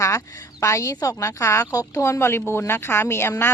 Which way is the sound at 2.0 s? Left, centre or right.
Left.